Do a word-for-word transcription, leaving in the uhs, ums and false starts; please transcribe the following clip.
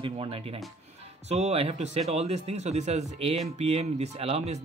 one ninety-nine. So I have to set all these things. So this has A M, P M, this alarm is